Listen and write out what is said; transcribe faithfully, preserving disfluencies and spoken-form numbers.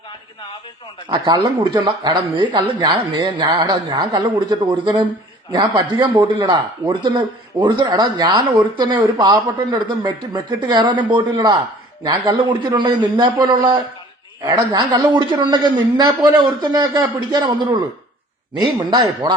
കാണിക്കുന്ന ആവേശം ഉണ്ടല്ലോ. ആ കള്ളം കുടിച്ചണ്ട എടാ നീ കള്ള് ഞാൻ നീ ഞാൻ എടാ ഞാൻ കള്ള് കുടിച്ചിട്ട് ഒരുത്തനെയും ഞാൻ പറ്റിക്കാൻ പോയിട്ടില്ലടാ. ഒരുത്തനെ ഒരുത്തൻ എടാ ഞാൻ ഒരുത്തനെ ഒരു പാവപ്പെട്ടവന്റെ അടുത്ത് മെറ്റ് മെക്കിട്ട് കയറാനും പോയിട്ടില്ലടാ. ഞാൻ കള്ള് കുടിച്ചിട്ടുണ്ടെങ്കിൽ നിന്നെ പോലുള്ള എടാ ഞാൻ കള്ള് കുടിച്ചിട്ടുണ്ടെങ്കിൽ നിന്നെ പോലെ ഒരുത്തനെയൊക്കെ പിടിക്കാനേ വന്നിട്ടുള്ളൂ. നീ മിണ്ടായി പോടാ.